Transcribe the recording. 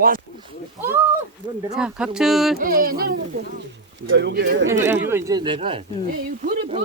자, 각출. 예, 내려놓고. 이거 이제 내가 예, 이거 벌이.